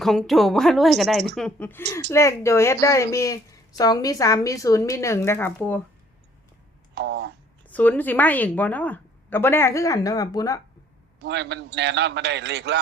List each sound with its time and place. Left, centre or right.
0.0 s a woman's voice: centre
6.9 s a man's voice: right
7.7 s a woman's voice: centre
11.2 s a man's voice: right